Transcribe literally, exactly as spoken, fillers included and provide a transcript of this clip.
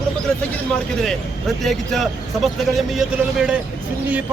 കുടുംബത്തിലെ സയ്യിദന്മാർക്കെതിരെ, പ്രത്യേകിച്ച് സമസ്ത ജംഇയ്യത്തുൽ ഉലമയുടെ സുന്നി.